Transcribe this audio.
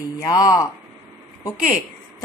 Okay.